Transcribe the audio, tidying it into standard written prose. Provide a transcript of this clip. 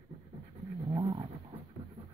Ладно.